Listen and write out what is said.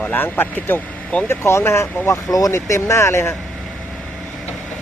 ล้างปัดกระจกของเจ้าของนะฮะเพราะว่าโคลนนี่เต็มหน้าเลยฮะ